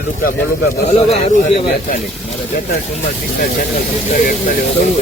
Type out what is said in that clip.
રૂપિયા બોલો ભાઈ, 241, 43, 44, 45, 46, 47, 48, 49.